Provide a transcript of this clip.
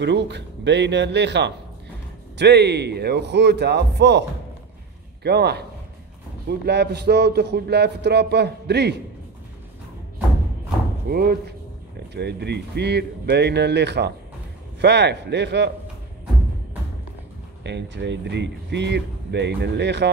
Hoek, benen, lichaam. 2, heel goed, hou vol. Kom maar. Goed blijven stoten, goed blijven trappen. 3. Goed. 1, 2, 3, 4, benen, lichaam. 5, liggen. 1, 2, 3, 4, benen, lichaam.